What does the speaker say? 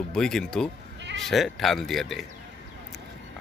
কিন্তু সে টান দিয়ে দেয়।